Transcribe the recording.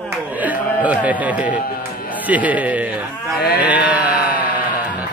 Siap.